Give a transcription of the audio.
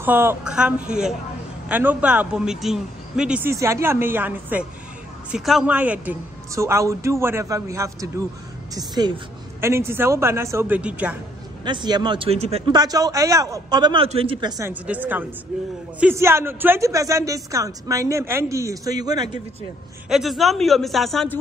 Call, come here. Ɛno ba abɔ me din. Me de sisi adeɛ a meyɛ ne sɛ sika ho ayɛ den, so I will do whatever we have to do to save. Ɛno nti sɛ woba na sɛ wobɛdi dwa na sɛ yɛma wo 20%, mpakyɛw, ɛyɛ a ɔbɛma wo 20% discount. Sisi ano 20% discount. My name NDA, so you gonna give it to him. It is not me o, Mr. Asante.